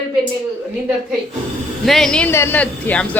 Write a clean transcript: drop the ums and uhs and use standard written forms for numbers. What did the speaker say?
નીંદર થઈ. નહીં, નીંદર નથી. આમ.